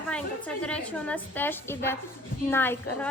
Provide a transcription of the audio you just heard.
Новенька. Це, до речі, у нас теж іде Nike.